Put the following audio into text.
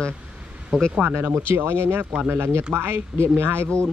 Còn cái quạt này là 1 triệu anh em nhé. Quạt này là Nhật bãi, điện 12V.